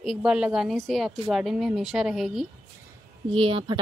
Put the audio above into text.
एक बार लगाने से आपके गार्डन में हमेशा रहेगी। ये आप हटा।